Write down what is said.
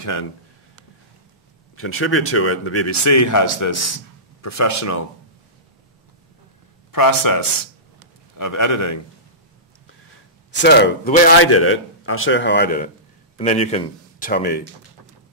Can contribute to it. And the BBC has this professional process of editing. So the way I did it, I'll show you how I did it, and then you can tell me.